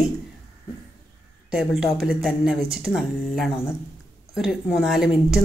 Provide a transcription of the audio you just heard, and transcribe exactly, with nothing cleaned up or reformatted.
Table ടോപ്പിൽ തന്നെ വെച്ചിട്ട് നല്ലോണം ഒന്ന് ഒരു മൂന്നാല് മിനിറ്റ്.